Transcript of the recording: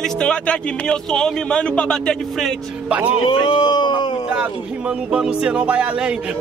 Eles estão atrás de mim, eu sou homem, mano, pra bater de frente. Bate de frente, então toma cuidado. Rimando mano, cê não vai além.